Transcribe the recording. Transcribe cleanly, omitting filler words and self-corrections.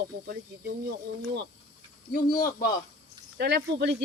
ปู่ปริจิตรยุ่งยวกยุ่งยวก ยุ่งยวกบ่ ตอนแรกปู่ปริจิต